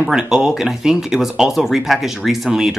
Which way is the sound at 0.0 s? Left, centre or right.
Centre.